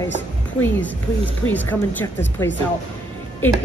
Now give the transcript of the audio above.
Please, please, please come and check this place out. It